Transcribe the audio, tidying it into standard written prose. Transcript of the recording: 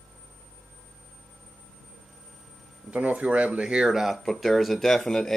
I don't know if you were able to hear that, but there is a definite